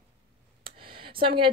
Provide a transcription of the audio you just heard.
So I'm going to